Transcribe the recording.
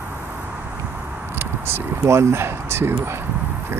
Let's see, 1, 2, 3.